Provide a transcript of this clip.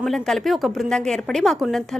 కలిపి ఒక బృందంగా ఏర్పడి మాకున్నంత.